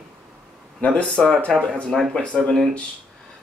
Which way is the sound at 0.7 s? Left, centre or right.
Left.